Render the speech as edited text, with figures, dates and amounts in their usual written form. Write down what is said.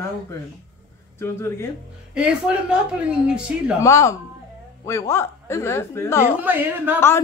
Melbourne. Do you want to do it again? E fua le Melbourne i Niu Sila. Mom, wait, what? Is it? No. E uma e le Melbourne.